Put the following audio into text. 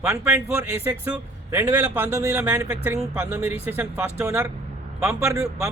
1.4 SX, 2019లో manufacturing, 19 registration, first owner, bumper.